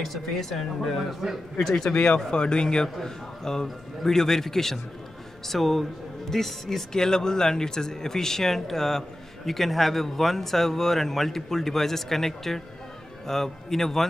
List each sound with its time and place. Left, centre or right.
0.0 s speech: centre
0.9 s a man's voice: centre
1.6 s speech: centre
1.9 s a man's voice: left; by 14.0 s centre